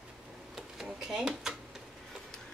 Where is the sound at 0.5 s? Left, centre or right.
Centre.